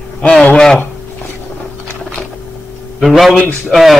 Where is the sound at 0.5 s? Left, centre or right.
Centre.